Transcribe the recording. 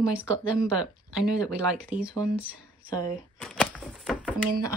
Almost got them, but I know that we like these ones. So, I mean,